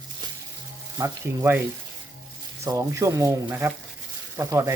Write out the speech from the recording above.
หมักทิ้งไว้2 ชั่วโมงนะครับ ก็ทอดได้